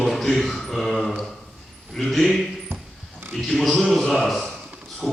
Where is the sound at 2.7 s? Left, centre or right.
Right.